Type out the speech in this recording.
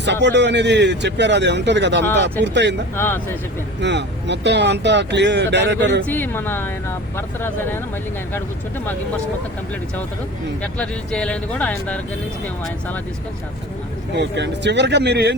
Support అనేది చెప్పారు, అది ఉంటది కదా, అంతా పూర్తయిందా? చెప్పాను. మొత్తం అంతా క్లియర్ డైరెక్టర్ గురించి మన ఆయన భరతరాజు అని ఆయన మళ్ళీ ఆయన కాడ కూర్చుంటే మాకు విమర్శ మొత్తం కంప్లీట్ చదువుతాడు. ఎట్లా రిలీజ్ చేయాలనేది కూడా ఆయన దగ్గర నుంచి మేము ఆయన సలహా తీసుకొని చేస్తాం. ఓకే అండి. చివరిగా మీరు ఏం